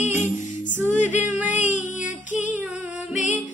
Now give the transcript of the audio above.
सुरमई अखियों में।